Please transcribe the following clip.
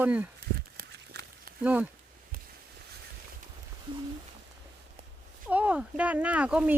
น นู่น โอ้ ด้านหน้าก็มี